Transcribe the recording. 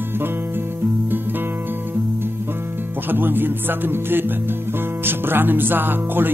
Poszedłem więc za tym typem, przebranym za